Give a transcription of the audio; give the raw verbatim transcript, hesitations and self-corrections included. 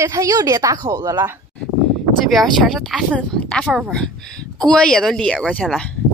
它又裂大口子了，这边全是大缝大缝缝，锅也都裂过去了。